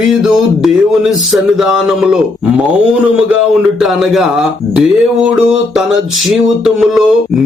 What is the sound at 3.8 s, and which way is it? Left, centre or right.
Speech, centre.